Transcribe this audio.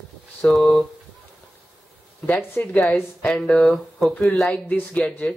So that's it guys, and hope you like this gadget.